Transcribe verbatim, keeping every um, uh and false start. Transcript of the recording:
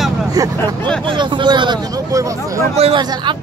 নব্বই পার্সেন্ট।